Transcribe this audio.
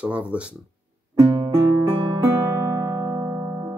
So have a listen.